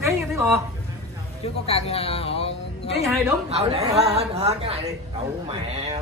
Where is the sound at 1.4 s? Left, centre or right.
Left.